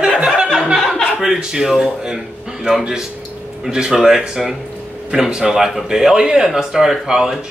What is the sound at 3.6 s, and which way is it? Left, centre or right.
Speech, centre.